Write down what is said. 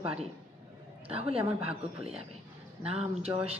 পারি, তাহলে আমার ভাগ্য খুলে যাবে। নাম যশ।